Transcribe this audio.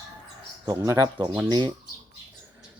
ส่งนะครับส่งวันนี้